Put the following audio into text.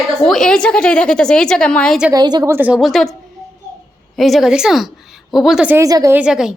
ও এই জায়গাটাই দেখাইতেছে, এই জায়গায় মা, এই জায়গায়, এই জায়গায় বলতেছে। ও বলতে এই জায়গায় দেখছো, ও বলতেছে এই জায়গায়, এই জায়গায়।